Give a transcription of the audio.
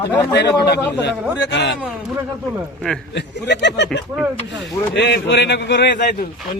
पुरे नको करू, जाय तू.